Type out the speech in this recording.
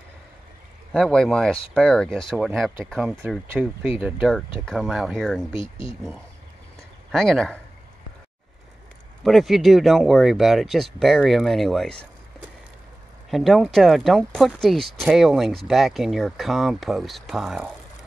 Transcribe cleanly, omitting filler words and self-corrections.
That way my asparagus wouldn't have to come through 2 feet of dirt to come out here and be eaten. Hang in there. But if you do, don't worry about it. Just bury them anyways. And don't put these tailings back in your compost pile.